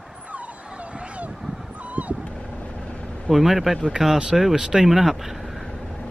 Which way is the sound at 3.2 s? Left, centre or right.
Centre.